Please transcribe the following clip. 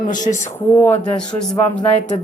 Щось ходить, щось вам, знаєте,